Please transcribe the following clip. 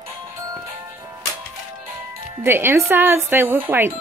The insides, they look like